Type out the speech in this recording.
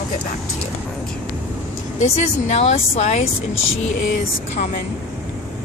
I'll get back to you. This is Nella Slice, and she is common.